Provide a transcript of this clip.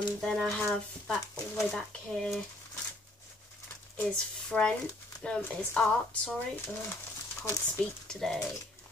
Then I have back all the way back here is French, no, it's art, sorry. Ugh, can't speak today.